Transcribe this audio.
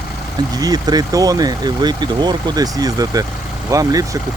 2-3 тони, і ви під горку десь їздите, вам ліпше купити.